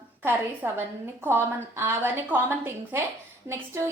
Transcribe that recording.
Curries అవన్నీ common థింగ్సే. Next.